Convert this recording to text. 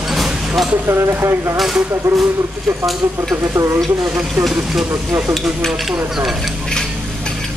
Chlapi se nenechají zahanbit a budou jim určitě fandit, protože to je jediné ženské družstvo dnešního soutěžního odpoledne.